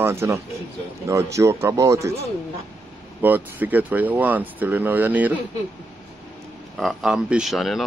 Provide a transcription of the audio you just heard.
You know. No joke about it. But forget what you want still, you know, you need ambition, you know.